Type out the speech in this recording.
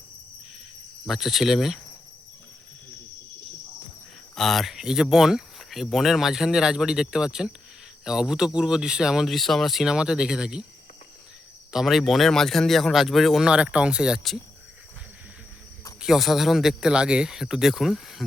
বাচ্চা ছেলে মেয়ে। আর এই যে বন, এই বনের মাঝখান দিয়ে রাজবাড়ি দেখতে পাচ্ছেন, অভূতপূর্ব দৃশ্য। এমন দৃশ্য আমরা সিনেমাতে দেখে থাকি। তো আমরা এই বনের মাঝখান দিয়ে এখন রাজবাড়ির অন্য আর একটা অংশে যাচ্ছি। কি অসাধারণ দেখতে লাগে একটু দেখুন।